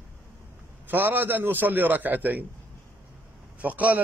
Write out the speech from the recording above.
فأراد أن يصلي ركعتين، فقال.